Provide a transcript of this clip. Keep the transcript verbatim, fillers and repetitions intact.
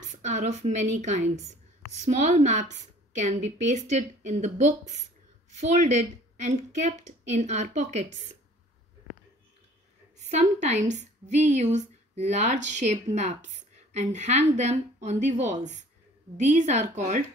Maps are of many kinds. Small maps can be pasted in the books, folded and kept in our pockets. Sometimes we use large shaped maps and hang them on the walls. These are called